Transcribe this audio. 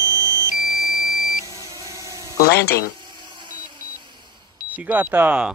Landing. Și gata!